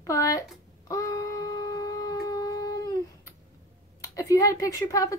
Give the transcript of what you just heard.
But, if you had a picture pop